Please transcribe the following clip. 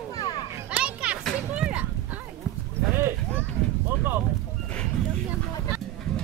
Vai, Caco, segura. Ei, vamos.